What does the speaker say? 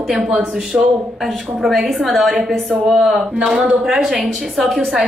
Tempo antes do show, a gente comprou mega em cima da hora e a pessoa não mandou pra gente. Só que o site